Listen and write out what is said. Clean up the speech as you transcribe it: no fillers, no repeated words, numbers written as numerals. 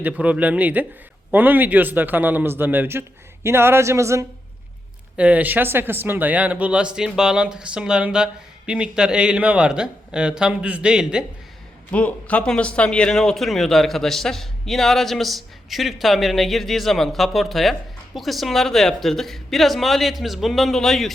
Problemliydi. Onun videosu da kanalımızda mevcut. Yine aracımızın şase kısmında, yani bu lastiğin bağlantı kısımlarında bir miktar eğilme vardı. Tam düz değildi. Bu kapımız tam yerine oturmuyordu arkadaşlar. Yine aracımız çürük tamirine girdiği zaman kaportaya bu kısımları da yaptırdık. Biraz maliyetimiz bundan dolayı yüksek.